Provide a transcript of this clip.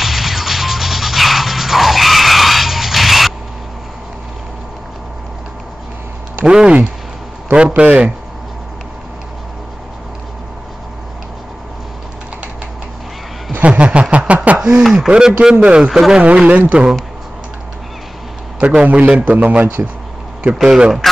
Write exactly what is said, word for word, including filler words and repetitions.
Uy, torpe. Ahora qué onda, está como muy lento. Está como muy lento, no manches. ¿Qué pedo?